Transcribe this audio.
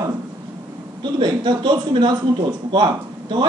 Tudo bem, tá todos combinados com todos, concorda? Então.